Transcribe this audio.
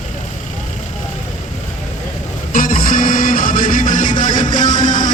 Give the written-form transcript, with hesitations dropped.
ബാബരി പള്ളി തകർക്കാനാ.